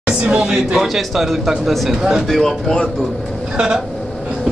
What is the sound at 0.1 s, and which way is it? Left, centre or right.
Speech, right.